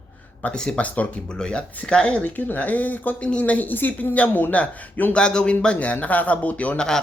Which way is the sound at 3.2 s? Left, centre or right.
Left.